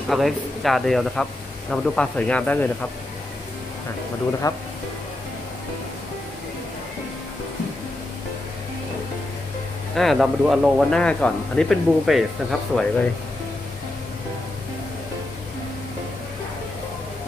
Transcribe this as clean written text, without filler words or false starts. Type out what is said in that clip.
อเล็กซ์จาเดลนะครับเรามาดูปลาสวยงามได้เลยนะครับ มาดูนะครับ เรามาดูอโลวาน่าก่อนอันนี้เป็น blue base นะครับสวยเลย